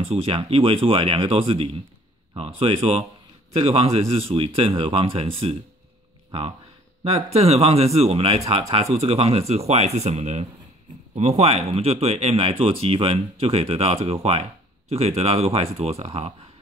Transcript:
数项，一微出来两个都是0，好，所以说这个方程式属于正和方程式。好，那正和方程式我们来查出这个方程式 y 是什么呢？我们 y 我们就对 m 来做积分，就可以得到这个 y，就可以得到这个 y 是多少。好。